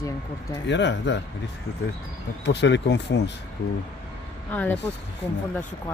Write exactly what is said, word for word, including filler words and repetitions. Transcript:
În curte. Era, da, uite, poți să le confunzi cu... A, le poți confunda și cu.